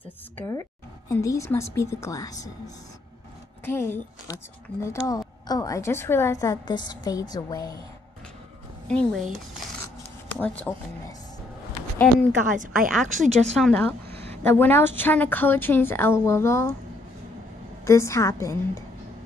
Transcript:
The skirt. And these must be the glasses. Okay, let's open the doll. Oh, I just realized that this fades away. Anyways, let's open this. And guys, I actually just found out that when I was trying to color change the LOL doll, this happened.